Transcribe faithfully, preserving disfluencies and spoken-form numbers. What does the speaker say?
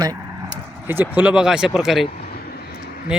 नाही. ह्याचे फुलं बघा अशा प्रकारे. आणि.